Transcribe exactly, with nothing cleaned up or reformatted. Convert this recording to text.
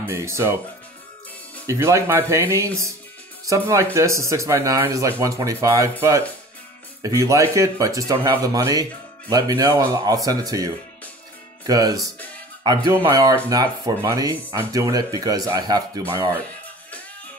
Me. So if you like my paintings, something like this, a six by nine is like one twenty-five. But if you like it, but just don't have the money, let me know and I'll send it to you. 'Cause I'm doing my art not for money. I'm doing it because I have to do my art.